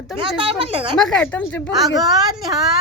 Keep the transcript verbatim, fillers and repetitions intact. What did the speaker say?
तुमची नेहाताई म्हणले काय? मग काय तुमची पोरगी. अगं नेहा.